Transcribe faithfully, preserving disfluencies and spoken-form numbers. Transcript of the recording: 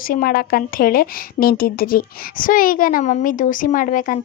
ಮಾಡಕ್ಕಂತ ಹೇಳಿ ನಿಂತಿದ್ರಿ. ಸೊ ಈಗ ನಮ್ಮ ಮಮ್ಮಿ ದೋಸೆ ಮಾಡ್ಬೇಕಂತ.